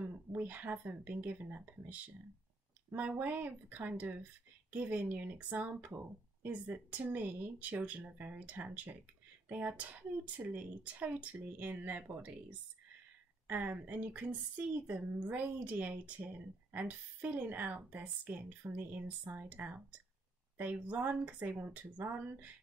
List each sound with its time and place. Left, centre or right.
0.3 s speech: right